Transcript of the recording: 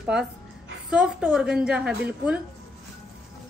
पास soft organza है बिल्कुल।